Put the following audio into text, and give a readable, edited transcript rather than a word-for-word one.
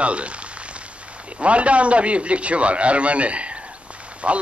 Aldı. Valide Han'da bir iplikçi var, Ermeni.